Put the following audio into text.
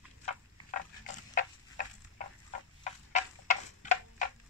(no speech)